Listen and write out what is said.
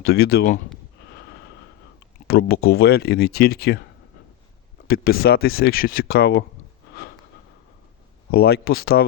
Відео про Буковель і не тільки. Підписатися, якщо цікаво. Лайк поставити.